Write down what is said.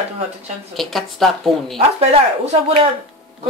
Che cazzo sta pugni? Aspetta, dai, usa pure.